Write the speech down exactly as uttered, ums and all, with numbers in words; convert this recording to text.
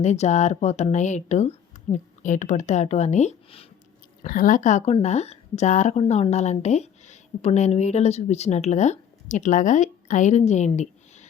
జారిపోతున్నాయి ఎటు ఎటు పడితే అటు అని. అలా కాకుండా జారకుండా ఉండాలంటే ఇప్పుడు నేను వీడియోలో చూపించినట్లుగా ఇట్లాగా ఐరన్ చేయండి.